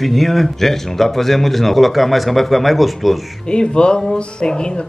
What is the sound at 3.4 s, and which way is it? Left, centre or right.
Speech, left.